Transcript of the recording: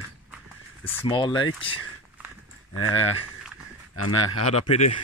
A small lake, and I had a pretty